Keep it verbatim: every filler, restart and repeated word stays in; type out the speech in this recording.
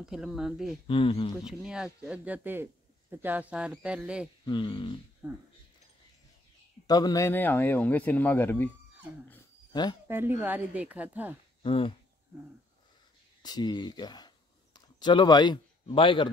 Film भी हम्म हम्म कुछ नहीं, आज जाते पचास साल पहले। हम्म। हाँ। तब नए नए आए होंगे सिनेमा घर भी। हाँ। हैं? पहली बार ही देखा था। हम्म। ठीक है, चलो भाई, बाय कर।